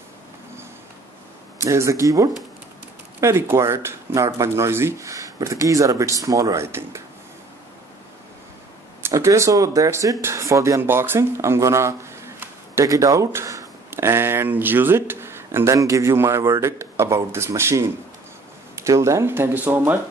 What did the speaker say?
Here's the keyboard. Very quiet, not much noisy, but the keys are a bit smaller, I think. Okay, so that's it for the unboxing. I'm gonna take it out and use it and then give you my verdict about this machine. Till then, thank you so much.